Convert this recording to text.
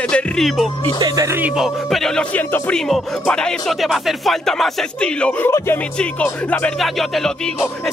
Derribo y te derribo, pero lo siento, primo, para eso te va a hacer falta más estilo. Oye, mi chico, la verdad yo te lo digo.